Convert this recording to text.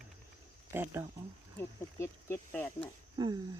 แปดดอก เห็ดก็7 7 8เนี่ย อืม